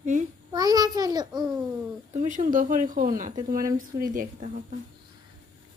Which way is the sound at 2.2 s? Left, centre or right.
Right.